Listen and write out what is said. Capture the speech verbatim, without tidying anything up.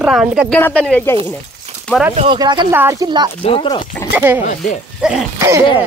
रांड का घणा तन वे गया इने मारा डोकरा का लार की ला डोकरो दे दे।